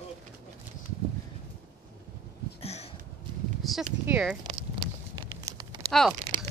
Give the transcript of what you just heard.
It's just here. Oh.